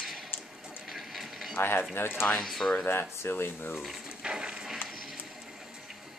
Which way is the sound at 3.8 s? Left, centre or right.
Centre.